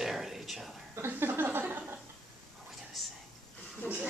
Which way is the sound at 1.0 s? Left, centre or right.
Right.